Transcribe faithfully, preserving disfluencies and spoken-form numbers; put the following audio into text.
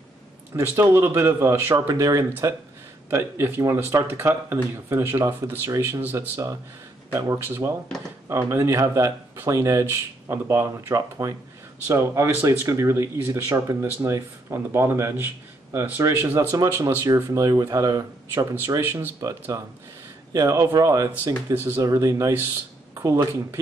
There's still a little bit of a sharpened area in the tip that if you want to start the cut and then you can finish it off with the serrations, that's uh, that works as well. Um, and then you have that plain edge on the bottom with drop point. So obviously it's gonna be really easy to sharpen this knife on the bottom edge. Uh, serrations not so much unless you're familiar with how to sharpen serrations, but um, yeah, overall I think this is a really nice, cool looking piece.